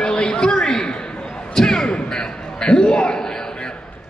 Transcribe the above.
3, 2, 1.